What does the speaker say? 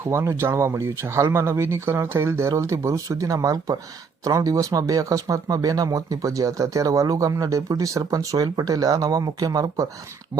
હોવાનું જાણવા મળ્યું છે. હાલમાં નવીનીકરણ થયેલ દેરોલથી ભરૂચ સુધીના માર્ગ પર 3 દિવસમાં બે અકસ્માતમાં બેના મોત નીપજ્યા હતા. ત્યારે વાલુ ગામના ડેપ્યુટી સરપંચ સોહેલ પટેલે આ નવા મુખ્ય માર્ગ પર.